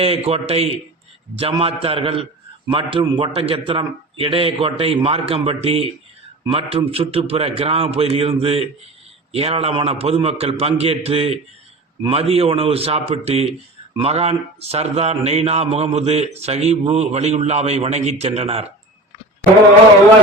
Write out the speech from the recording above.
கோட்டை ஜமாத்தார்கள் மற்றும் ஒட்டன்சத்திரம், இடையக்கோட்டை, மார்க்கம்பட்டி மற்றும் சுற்றுப்புற கிராம பகுதியில் இருந்து ஏராளமான பொதுமக்கள் பங்கேற்று மதிய உணவு சாப்பிட்டு மகான் சர்தார் நெய்னா முகமது சஹீபு வலியுல்லாவை வணங்கிச் சென்றனர்.